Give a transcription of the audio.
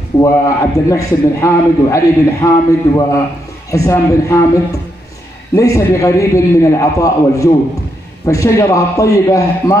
وعبد المحسن بن حامد وعلي بن حامد وحسام بن حامد ليس بغريب من العطاء والجود، فالشجرة الطيبة ما.